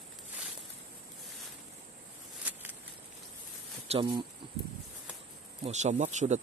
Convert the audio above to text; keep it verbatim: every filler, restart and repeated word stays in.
Macam mau samak sudah.